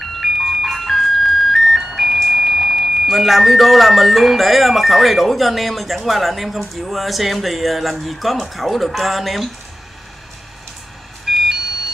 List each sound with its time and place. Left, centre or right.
0.0 s music: centre
1.8 s music: centre
2.2 s speech: centre
11.2 s smoke detector: centre